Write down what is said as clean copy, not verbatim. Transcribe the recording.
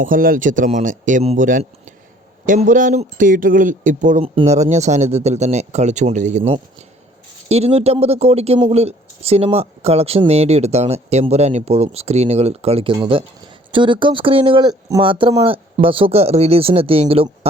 മോഹൻലാൽ ചിത്രമാണ് എമ്പുരാൻ. എമ്പുരാനും തിയേറ്ററുകളിൽ ഇപ്പോഴും നിറഞ്ഞ സാന്നിധ്യത്തിൽ തന്നെ കളിച്ചുകൊണ്ടിരിക്കുന്നു. 250 കോടിക്ക് മുകളിൽ സിനിമ കളക്ഷൻ നേടിയെടുത്താണ് എമ്പുരാൻ ഇപ്പോഴും സ്ക്രീനുകളിൽ കളിക്കുന്നത്. ചുരുക്കം സ്ക്രീനുകളിൽ മാത്രമാണ് ബസൂക്ക റിലീസിനെത്തിയെങ്കിലും.